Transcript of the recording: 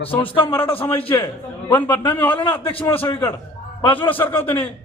संस्था मराठा समाजाची आहे, पण बदनामी व्हायला ना अध्यक्षमुळे सगळीकडे बाजूला सरकावते नाही.